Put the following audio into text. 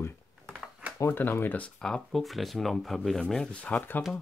Und dann haben wir das Artbook. Vielleicht sehen wir noch ein paar Bilder mehr. Das Hardcover.